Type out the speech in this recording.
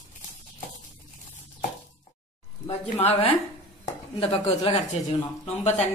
பஜ்ஜி மாவை இந்த பக்குவத்தில் கரைச்சி வச்சுக்கணும். ரொம்ப தண்ணி.